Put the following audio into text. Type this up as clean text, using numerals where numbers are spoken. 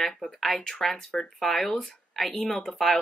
MacBook, I transferred files. I emailed the files.